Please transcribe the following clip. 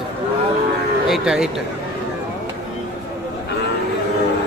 এইটা এইটা।